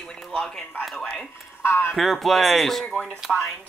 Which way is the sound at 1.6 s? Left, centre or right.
Left.